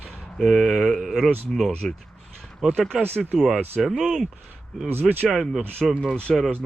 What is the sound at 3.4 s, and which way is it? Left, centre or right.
Speech, centre.